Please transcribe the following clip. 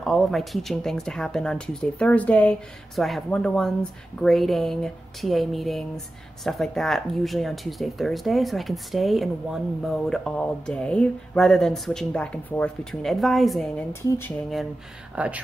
All of my teaching things to happen on Tuesday, Thursday. So I have one-to-ones, grading, TA meetings, stuff like that, usually on Tuesday, Thursday, so I can stay in one mode all day rather than switching back and forth between advising and teaching and